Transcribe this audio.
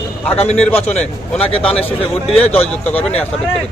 আগামী নির্বাচনে ওনাকে ধানের শীষে ভোট দিয়ে জয়যুক্ত করবেন এই আশা ব্যক্ত করছি।